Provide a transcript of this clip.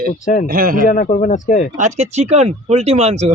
করছেন? হ্যাঁ। কি রান্না করবেন আজকে? আজকে চিকেন পোলট্রি মাংস।